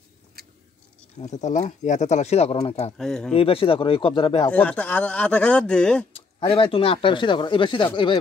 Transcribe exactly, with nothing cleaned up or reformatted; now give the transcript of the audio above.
হাতে তালা, এই হাতে তালা সিধা করো না কার, এইবার সিধা করো, এই কবজাটা বেহা। আতা কাজা দে। আরে ভাই তুমি আটটা সিধা করো, এবার সিধা, এবার।